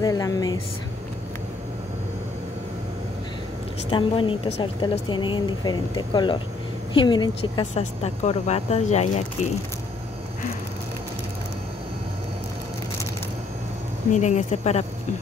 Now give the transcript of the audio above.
De la mesa. Están bonitos, ahorita los tienen en diferente color. Y miren, chicas, hasta corbatas ya hay aquí. Miren este para